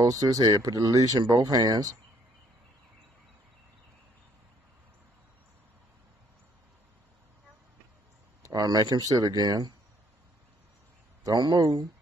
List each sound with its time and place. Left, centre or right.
0.0 s speech: right
8.5 s speech: right
11.2 s speech: right